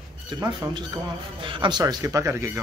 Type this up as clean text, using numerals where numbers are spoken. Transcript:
Did my phone just go off? I'm sorry, Skip. I got to get going.